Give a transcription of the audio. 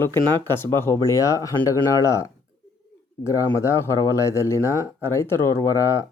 ತಾಲೂಕಿನ ಕಸಬಾ ಹೋಬಳಿಯ ಹಂಡಗನಾಳ ಗ್ರಾಮದ ಹೊರವಲಯದಲ್ಲಿನ ರೈತರೋರ್ವರ.